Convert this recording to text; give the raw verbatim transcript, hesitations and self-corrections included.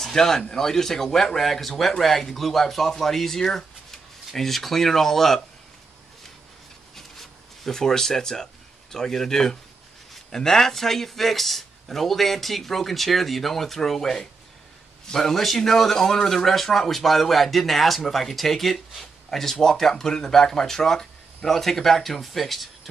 Done. And all you do is take a wet rag, 'cause a wet rag, the glue wipes off a lot easier, and you just clean it all up before it sets up. That's all you gotta do. And that's how you fix an old antique broken chair that you don't wanna throw away. But unless you know the owner of the restaurant, which by the way, I didn't ask him if I could take it. I just walked out and put it in the back of my truck. But I'll take it back to him fixed.